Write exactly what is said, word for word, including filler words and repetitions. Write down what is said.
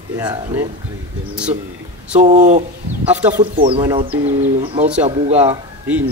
Yeah, ne? So so after football, wena uthi mawuthi uyabuka yini?